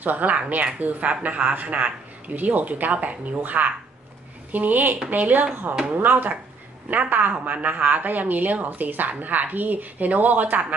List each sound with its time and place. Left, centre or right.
0.0 s speech: right
5.5 s speech: right